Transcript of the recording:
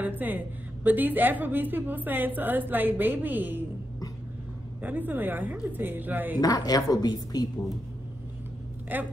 Of 10. But these Afrobeats people saying to us, like, baby, y'all need to know y'all heritage. Like, not Afrobeats people.